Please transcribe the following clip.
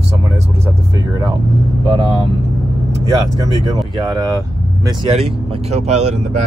Someone is, we'll just have to figure it out. But yeah, it's gonna be a good one. We got Miss Yeti, my co-pilot in the back.